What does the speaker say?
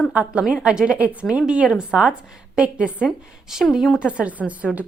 Atlamayın, acele etmeyin. Bir yarım saat beklesin. Şimdi yumurta sarısını sürdük.